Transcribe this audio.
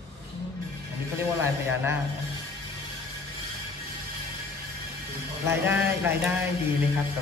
อันนี้ก็เรียกว่าลายพญานาคนะ รายได้ดีไหมครับ?